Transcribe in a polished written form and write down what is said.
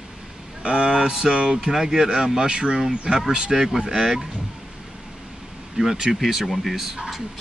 So can I get a mushroom pepper steak with egg? Do you want two piece or one piece? Two.